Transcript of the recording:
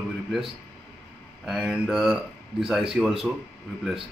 Replaced, and this IC also replaced.